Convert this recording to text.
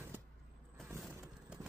(no speech)